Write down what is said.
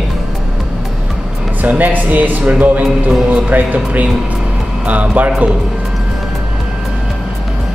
So next is we're going to try to print barcode.